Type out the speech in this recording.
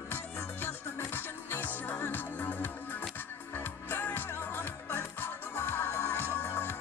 This is just imagination. Girl, but all the while.